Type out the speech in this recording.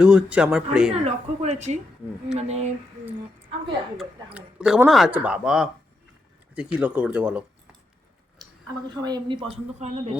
হচ্ছে আমার প্রেম। আমি না লক্ষ্য করেছি, মানে আমাকে দেখাবো না। দেখাবো না? আচ্ছা বাবা, আচ্ছা কি লক্ষ্য করছো বলো? আমাকে সবাই এমনি পছন্দ করে না।